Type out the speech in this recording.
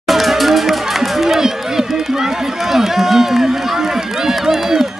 Nummer 4 ist unglaublich stark. Mit der Nummer 4 ist voraus.